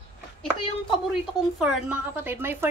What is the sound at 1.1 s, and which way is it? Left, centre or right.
A woman's voice, centre.